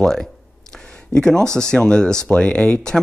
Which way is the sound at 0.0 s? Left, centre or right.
Centre.